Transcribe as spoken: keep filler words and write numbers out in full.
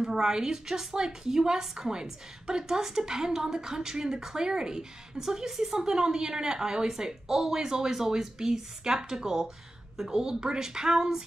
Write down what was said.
Varieties, just like U S coins, but it does depend on the country and the clarity. And so if you see something on the internet, I always say always, always, always be skeptical. The old British pounds.